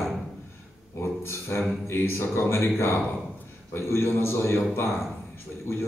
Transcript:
Ott fenn Észak-Amerikában, vagy ugyanaz a Japán, vagy ugyanaz.